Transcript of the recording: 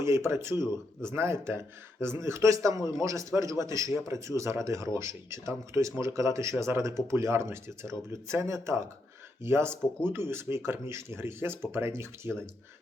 Я і працюю, знаєте, хтось там може стверджувати, що я працюю заради грошей, чи там хтось може казати, що я заради популярності це роблю. Це не так. Я спокутую свої кармічні гріхи з попередніх втілень.